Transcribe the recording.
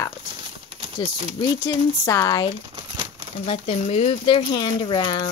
Just reach inside and let them move their hand around.